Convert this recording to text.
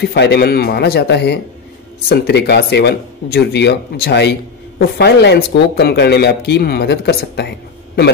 फायदेमंद माना जाता है। संतरे का सेवन झुर्रियाँ, झाई और फाइन लाइंस को कम करने में आपकी मदद कर सकता है। नंबर